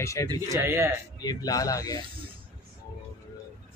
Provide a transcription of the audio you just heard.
इधर भी चाय है। ये बिलाल आ गया है। और।